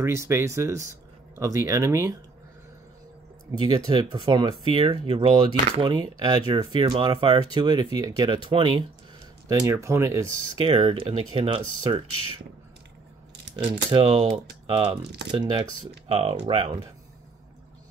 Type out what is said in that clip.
3 spaces of the enemy, you get to perform a fear. You roll a d20, add your fear modifier to it. If you get a 20, then your opponent is scared and they cannot search until the next round.